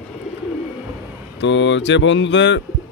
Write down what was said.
তো যে বন্ধুদের